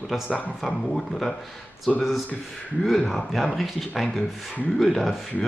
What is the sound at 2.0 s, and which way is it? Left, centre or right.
Speech, centre.